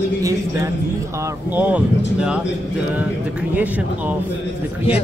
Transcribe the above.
Is that we are all the creation of the Creator.